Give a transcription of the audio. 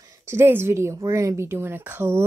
Today's video, we're going to be doing a